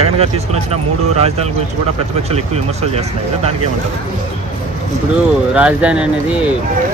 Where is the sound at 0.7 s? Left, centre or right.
Right.